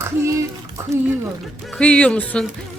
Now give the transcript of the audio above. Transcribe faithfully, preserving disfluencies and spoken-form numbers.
Kıyı, kıyıyorum. Kıyıyor musun?